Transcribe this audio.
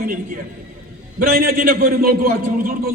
ഇരിക്കുകയാണ്. ഇബ്രാഹിം ഹാജിനൊക്കെ ഒരു നോക്കുക, ചുറുചുറുക്കൊന്നും.